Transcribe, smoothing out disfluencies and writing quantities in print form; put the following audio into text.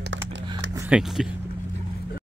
Thank you.